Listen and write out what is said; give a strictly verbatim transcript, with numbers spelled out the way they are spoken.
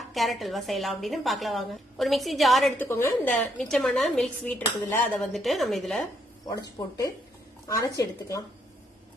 Carrot halwa செய்யலாம் அப்படின்னு பார்க்கலாம் வாங்க. ஒரு மிக்சி ஜார் எடுத்துக்கோங்க. இந்த மிச்சமான மில்க் ஸ்வீட் இருக்குதுல்ல, அதை வந்துட்டு நம்ம இதுல உடச்சு போட்டு அரைச்சி எடுத்துக்கலாம்.